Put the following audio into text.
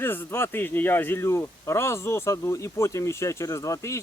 Через 2 тижні я зіллю раз з осаду і потім іще через 2 тижні.